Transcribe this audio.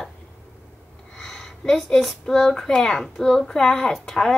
This is blue crayon. Blue crayon has color.